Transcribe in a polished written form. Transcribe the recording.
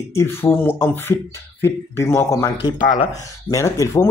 Il faut mu am fit, fit bi moo ko manqué paala, mais nag il faut.